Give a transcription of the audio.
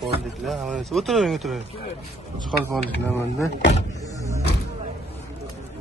Polliklar, hammasi. O'tiravering, o'tiravering. Chiqarib polliklar menda.